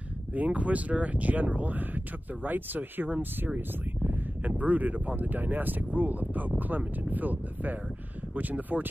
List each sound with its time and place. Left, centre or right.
0.3 s speech: right